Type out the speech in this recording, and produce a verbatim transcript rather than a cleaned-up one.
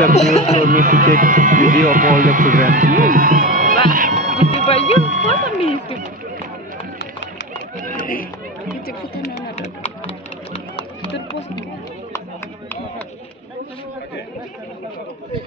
Told me to take video of all the program. YouTuber, you post on me YouTube. YouTube kita na na. Terpost.